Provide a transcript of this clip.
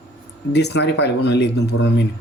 दिसणारी फाईल बनवली एकदम पूर्ण मी.